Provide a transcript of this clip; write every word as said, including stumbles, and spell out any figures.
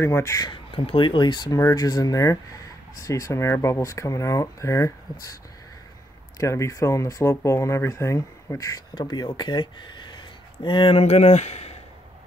Pretty much completely submerges in there. See some air bubbles coming out there. It's gotta be filling the float bowl and everything, which that'll be okay. And I'm gonna